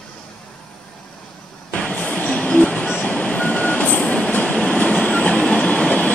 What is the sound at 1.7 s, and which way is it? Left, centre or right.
Train, left.